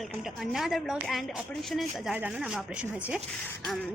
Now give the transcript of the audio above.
Welcome to another vlog. And অপারেশনে যারা জানো না, আমার অপারেশন হয়েছে।